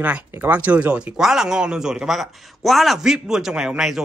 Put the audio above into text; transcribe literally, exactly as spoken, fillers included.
Này để các bác chơi rồi thì quá là ngon luôn rồi các bác ạ, quá là vi ai pi luôn trong ngày hôm nay rồi.